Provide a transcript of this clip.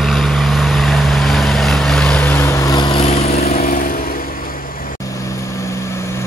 (no speech)